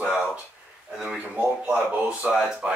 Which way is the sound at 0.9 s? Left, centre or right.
Centre.